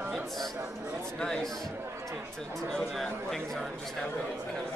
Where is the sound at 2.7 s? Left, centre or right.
Centre.